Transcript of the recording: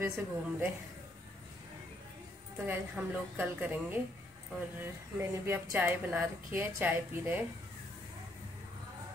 से घूम रहे हैं। तो गाइस हम लोग कल करेंगे। और मैंने भी अब चाय बना रखी है, चाय पी रहे हैं।